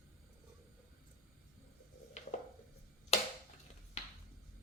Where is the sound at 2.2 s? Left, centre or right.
Left.